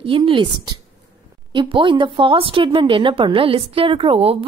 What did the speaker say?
In list. இப்போ இந்த for statement என்ன பண்ண, லிஸ்ட்ல இருக்கிற ஒவ்வொரு